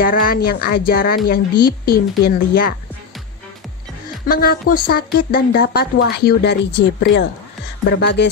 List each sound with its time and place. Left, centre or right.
0.0 s speech: left
4.3 s speech: left